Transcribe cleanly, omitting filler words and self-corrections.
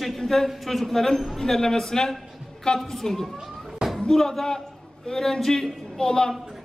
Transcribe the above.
Şekilde çocukların ilerlemesine katkı sunduk. Burada öğrenci olan